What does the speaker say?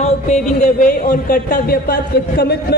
Now paving their way on Kartavya Path with commitment.